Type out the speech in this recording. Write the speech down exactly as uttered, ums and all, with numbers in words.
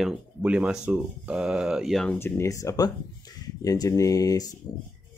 Yang boleh masuk uh, yang jenis apa? Yang jenis.